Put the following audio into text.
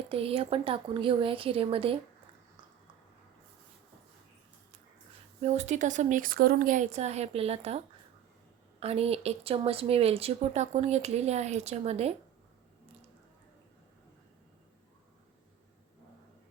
तेही आपण टाकून घेऊया खिरेमध्ये. व्यवस्थित असं मिक्स करून घ्यायचं आहे आपल्याला आता. आणि एक चम्मच मी वेलची पूड टाकून घेतलेली आहे ह्याच्यामध्ये.